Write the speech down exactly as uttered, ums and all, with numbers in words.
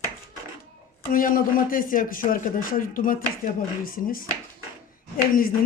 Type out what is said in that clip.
Bunun yanına domates yakışıyor arkadaşlar. Domates de yapabilirsiniz. Evinizde.